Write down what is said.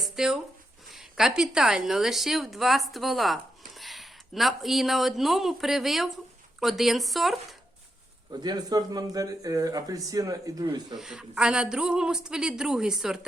Капітально лишив два ствола. І на одному привив один сорт, Один сорт апельсина і другий сорт апельсина. А на другому стволі другий сорт.